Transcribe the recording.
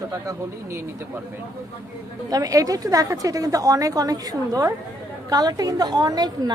টাকা হলেই নিয়ে নিতে পারবেন। তো আমি এটা একটু দেখাচ্ছি, এটা কিন্তু অনেক অনেক সুন্দর, কালারটা কিন্তু অনেক।